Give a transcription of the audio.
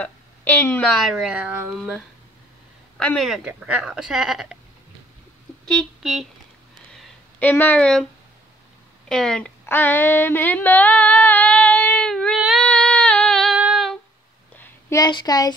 In my room. I'm in a different house. Kiki. In my room. And I'm in my room. Yes, guys.